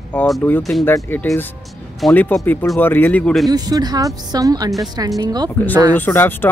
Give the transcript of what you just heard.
Or do you think that it is only for people who are really good in? You should have some understanding of maths. So you should have